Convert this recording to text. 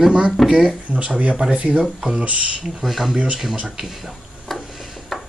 Que nos había aparecido con los recambios que hemos adquirido.